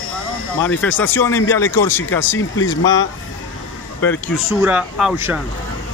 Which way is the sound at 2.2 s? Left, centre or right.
Left.